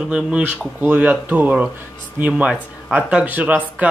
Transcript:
Мышку, клавиатуру снимать, а также рассказывать.